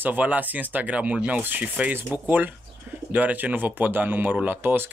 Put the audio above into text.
Să vă las Instagramul meu și Facebook-ul, deoarece nu vă pot da numărul la toți.